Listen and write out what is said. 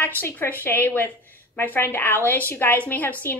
Actually crochet with my friend Alice. You guys may have seen